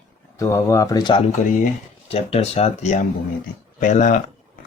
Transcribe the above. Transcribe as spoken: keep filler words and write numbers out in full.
તો હવે આપણે ચાલુ કરીએ ચેપ્ટર સાત, યામ ભૂમિતિ. પહેલાં.